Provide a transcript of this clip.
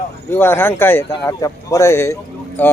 หรือว่าทางใกล้ก็อาจจะบ่ได้